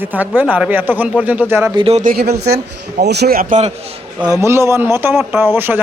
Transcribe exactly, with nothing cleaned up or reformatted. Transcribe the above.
থাকবেন। আর এতক্ষণ পর্যন্ত যারা ভিডিও দেখে ফেলছেন, অবশ্যই আপনার মূল্যবান মতামতটা অবশ্যই।